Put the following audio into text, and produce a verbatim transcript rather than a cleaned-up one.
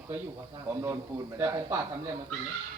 เคยอยู่ก่อสร้าง ผมโดนปูนไม่ได้ แต่ผมปาดสามเหลี่ยมมากินนะ